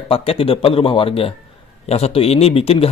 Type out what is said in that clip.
Paket di depan rumah warga. Yang satu ini bikin gak.